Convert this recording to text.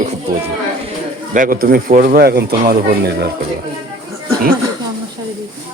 খুব বোঝে। দেখো তুমি পড়বে, এখন তোমার উপর নির্ভর করবে। অন্য শাড়ি দেখি।